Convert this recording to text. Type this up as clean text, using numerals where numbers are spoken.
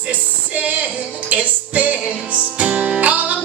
Is this all I'm